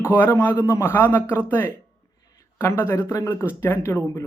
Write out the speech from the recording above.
ഘോരമാകുന്ന മഹാനക്രത്തെ കണ്ട ചരിത്രങ്ങൾ ക്രിസ്ത്യാനിറ്റിയുടെ മുമ്പിലുണ്ട്.